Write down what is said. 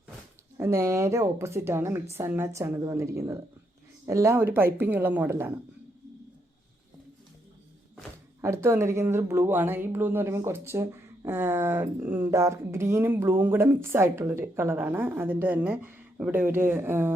നേരെ ഓപ്പോസിറ്റാണ്, mix and match ആണ് ഇത് വന്നിരിക്കുന്നത്. എല്ലാം ഒരു പൈപ്പിംഗ് ഉള്ള മോഡലാണ്. അടുത്ത് വന്നിരിക്കുന്നത് ബ്ലൂ ആണ്. ഈ ബ്ലൂ എന്ന് പറയുമ്പോൾ കുറച്ച് ഡാർക്ക് ഗ്രീനും ബ്ലൂവും കൂടെ മിക്സ് ആയിട്ടുള്ളൊരു കളറാണ്. അതിന്റെ തന്നെ ഇവിടെ ഒരു